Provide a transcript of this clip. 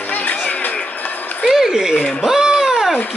He getting bucket.